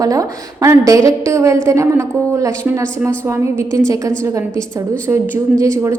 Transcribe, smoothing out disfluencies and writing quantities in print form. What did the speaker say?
మనం డైరెక్ట్గా వెళ్తేనే మనకు లక్ష్మీ నరసింహస్వామి విత్ ఇన్ సెకండ్స్లో కనిపిస్తాడు. సో జూమ్ చేసి కూడా.